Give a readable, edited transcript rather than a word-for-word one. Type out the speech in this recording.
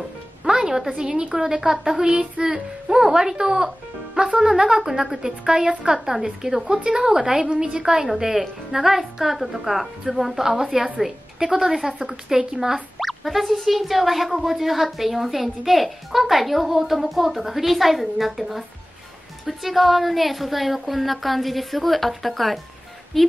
前に私ユニクロで買ったフリースも割とそんな長くなくて使いやすかったんですけど、こっちの方がだいぶ短いので長いスカートとかズボンと合わせやすい。ってことで早速着ていきます。私身長が158.4センチで、今回両方ともコートがフリーサイズになってます。内側のね素材はこんな感じですごいあったかい。リ